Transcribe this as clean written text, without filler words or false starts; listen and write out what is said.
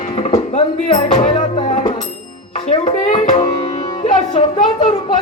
बंदी ऐकायला तयार नाही. शेवटी त्या शब्दाचं रूप.